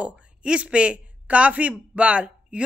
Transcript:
इस पे काफ़ी बार।